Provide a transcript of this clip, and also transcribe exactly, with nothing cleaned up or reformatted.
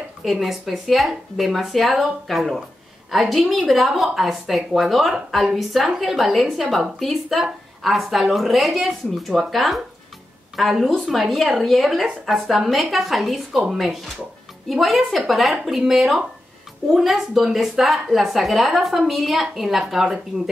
En especial demasiado calor. A Jimmy Bravo hasta Ecuador, a Luis Ángel Valencia Bautista hasta Los Reyes, Michoacán, a Luz María Riebles hasta Meca, Jalisco, México. Y voy a separar primero unas donde está la Sagrada Familia en la carpintería.